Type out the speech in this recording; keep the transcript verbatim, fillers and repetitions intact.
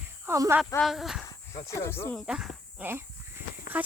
엄마 아빠가 같이 가서? 사줬습니다. 네.